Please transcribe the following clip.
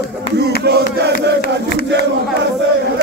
Nu contează că ajungem acasă.